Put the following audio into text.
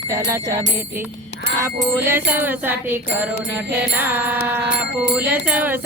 विठ्ठलाच्या भेटी. आपुले सेवेसाठी करून ठेला, आपुले सेवे.